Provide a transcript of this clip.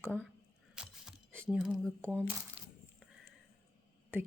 Сніговиком.